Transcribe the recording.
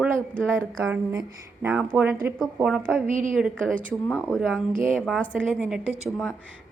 இப்படிலாம் இருக்கான்னு. நான் போன ட்ரிப்பு போனப்போ வீடியோ எடுக்கலை, சும்மா ஒரு அங்கேயே வாசல்லே நின்றுட்டு சும்மா.